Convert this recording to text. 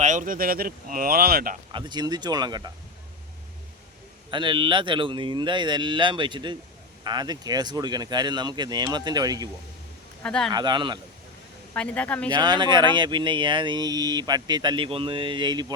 പ്രായപൂർത്തി തികച്ചൊരു മോളാണ് കേട്ടാ, അത് ചിന്തിച്ചോളാം കേട്ടാ. അതിനെല്ലാ തെളിവും നിന്റെ ഇതെല്ലാം വെച്ചിട്ട് ആദ്യം കേസ് കൊടുക്കണം. കാര്യം നമുക്ക് നിയമത്തിന്റെ വഴിക്ക് പോകാം, അതാണ് നല്ലത്. വനിതാ കമ്മീഷൻ ഞാനൊക്കെ ഇറങ്ങിയ പിന്നെ ഞാൻ ഈ പട്ടിയെ തല്ലിക്കൊന്ന് ജയിലിൽ.